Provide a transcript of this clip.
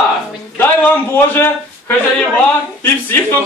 Дай вам Боже, хазяєва і всі, хто.